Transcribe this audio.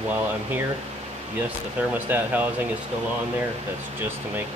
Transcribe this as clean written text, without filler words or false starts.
While I'm here, yes, the thermostat housing is still on there. That's just to make